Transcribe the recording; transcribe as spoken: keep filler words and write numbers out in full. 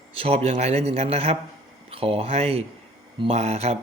ชอบอย่างไรเล่นอย่างนั้นนะครับ ขอให้ มาครับ